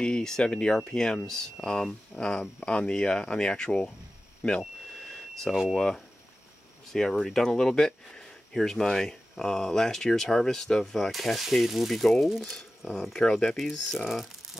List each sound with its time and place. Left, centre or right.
0.0 s speech: centre
4.4 s a sound: centre
5.3 s speech: centre
6.9 s speech: centre
11.1 s speech: centre
12.9 s speech: centre